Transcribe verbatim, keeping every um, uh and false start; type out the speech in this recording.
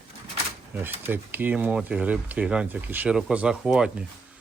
Ось такі моти грибки, гляньте, такі широкозахватні.